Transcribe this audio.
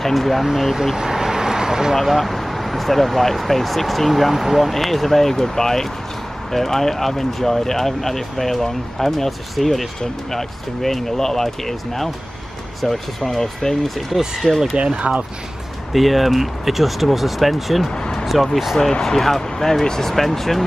10 grand maybe, something like that, instead of like paying 16 grand for one. It is a very good bike. I've enjoyed it. I haven't had it for very long. I haven't been able to see what it's done. Like, it's been raining a lot like it is now, so it's just one of those things. It does still again have the adjustable suspension, so obviously you have various suspensions.